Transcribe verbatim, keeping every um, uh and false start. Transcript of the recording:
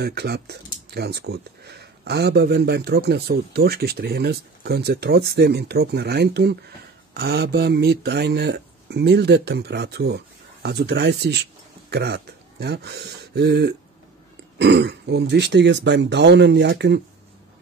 Klappt ganz gut. Aber wenn beim Trockner so durchgestrichen ist, können Sie trotzdem in Trockner reintun, aber mit einer milden Temperatur, also dreißig Grad. Ja. Und wichtig ist beim Daunenjacken,